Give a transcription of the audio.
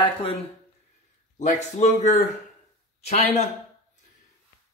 Jacqueline, Lex Luger, Chyna.